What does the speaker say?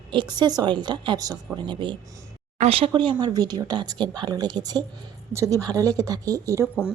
Access অয়েলটা absorb করে নেবে। আশা করি আমার ভিডিওটা আজকের ভালো লেগেছে। যদি ভালো লেগে থাকে এরকম।